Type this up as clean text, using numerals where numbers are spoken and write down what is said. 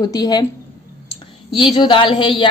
होती है। ये जो दाल है ये।